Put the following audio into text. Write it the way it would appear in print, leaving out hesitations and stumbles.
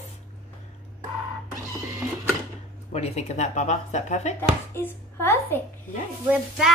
What do you think of that, Bubba? Is that perfect? That is perfect. Yeah. We're back.